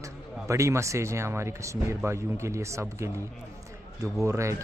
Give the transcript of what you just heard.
बड़ी मैसेज है हमारी कश्मीर भाइयों के लिए, सब के लिए, जो बोल रहे हैं।